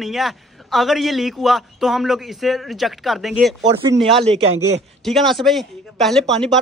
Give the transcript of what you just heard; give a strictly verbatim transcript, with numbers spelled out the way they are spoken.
नहीं है। अगर ये लीक हुआ तो हम लोग इसे रिजेक्ट कर देंगे और फिर नया लेके आएंगे, ठीक है नासिर भाई? पहले पानी भर।